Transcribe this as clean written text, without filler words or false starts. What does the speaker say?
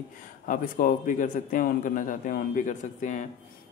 आप इसको ऑफ भी कर सकते हैं, ऑन करना चाहते हैं ऑन भी कर सकते हैं।